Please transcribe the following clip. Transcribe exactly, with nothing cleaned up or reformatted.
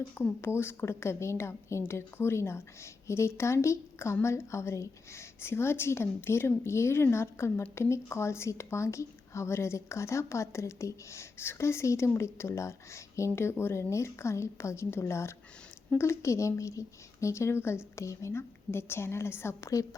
யாருக்கும் போஸ் கொடுக்க வேண்டாம் என்று கூறினார். இதை தாண்டி கமல் அவரை சிவாஜியிடம் வெறும் ஏழு நாட்கள் மட்டுமே கால்ஷீட் வாங்கி அவரது கதாபாத்திரத்தை சுட செய்து முடித்துள்ளார் என்று ஒரு நேர்காணலில் பகிர்ந்துள்ளார். உங்களுக்கு இதேமாரி நிகழ்வுகள் தேவைன்னா இந்த சேனலை சப்ஸ்கிரைப்.